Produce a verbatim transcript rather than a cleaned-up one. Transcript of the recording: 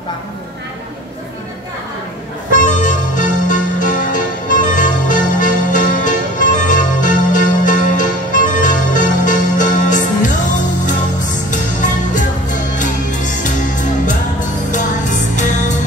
Snowdrops and daffodils, butterflies and